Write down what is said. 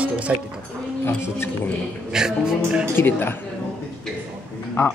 ちょっと押さえてた。あ、そっちか、ごめん。切れた。あ。